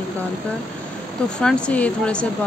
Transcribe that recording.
निकाल कर। तो फ्रंट से ये थोड़े से।